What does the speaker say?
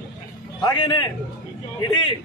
ಹಾಗೇನೆ ಇಡೀ.